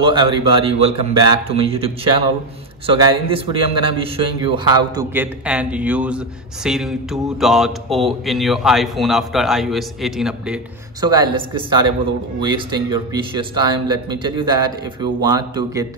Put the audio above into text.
Hello everybody, welcome back to my YouTube channel. So guys, in this video I'm gonna be showing you how to get and use Siri 2.0 in your iPhone after iOS 18 update. So guys, let's get started without wasting your precious time. Let me tell you that if you want to get